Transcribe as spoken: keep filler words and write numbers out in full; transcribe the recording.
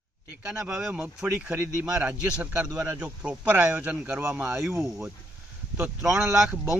ટેકાના ભાવે મગફળી ખરીદીમાં રાજ્ય સરકાર દ્વારા જો પ્રોપર આયોજન કરવામાં આવ્યું હોત તો ત્રણ લાખ.